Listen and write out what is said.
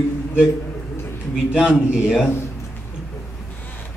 That can be done here.